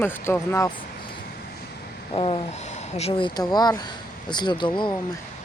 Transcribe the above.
Хто гнав живий товар з льодоловами.